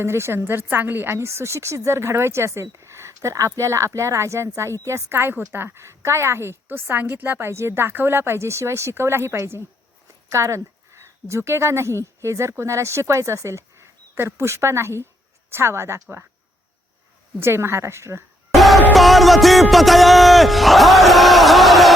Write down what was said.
Generation जर चांगली आणि सुशिक्षित जर घडवायची असेल तर आपल्याला आपल्या राजांचा इतिहास काय होता, काय आहे तो सांगितला पाहिजे, दाखवला पाहिजे, शिवाय शिकवलाही पाहिजे. कारण झुकेगा नाही हे जर कोणाला शिकवायचं असेल तर पुष्पा नाही, छावा दाखवा. जय महाराष्ट्र. पार्वती पतये हर हर.